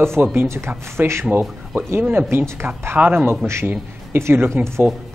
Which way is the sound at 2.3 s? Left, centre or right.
Right.